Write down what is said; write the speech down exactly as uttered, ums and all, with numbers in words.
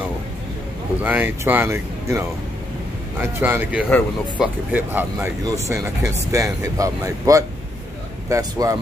Because I ain't trying to, you know, I ain't trying to get hurt with no fucking hip-hop night. You know what I'm saying? I can't stand hip-hop night. But that's why.